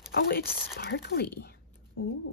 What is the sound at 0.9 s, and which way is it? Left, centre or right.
Speech, left.